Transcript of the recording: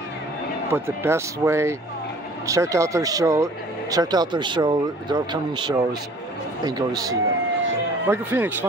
But the best way, check out their show, their upcoming shows, and go to see them. Michael Phoenix.